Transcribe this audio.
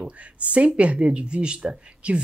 Sem perder de vista que